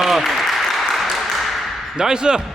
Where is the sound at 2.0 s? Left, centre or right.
Centre.